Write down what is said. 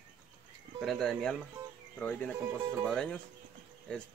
Prenda de mi alma, pero hoy viene con pozos salvadoreños.